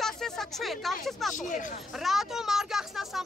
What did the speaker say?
გასცეს ჩვენ, გავცეს პასუხი. რატომ არ გახსნა?